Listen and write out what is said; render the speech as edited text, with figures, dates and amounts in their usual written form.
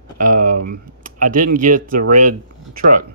I didn't get the red truck.